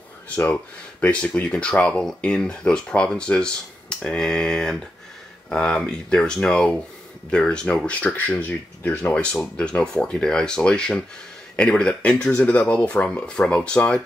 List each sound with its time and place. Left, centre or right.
1.0 s speech: centre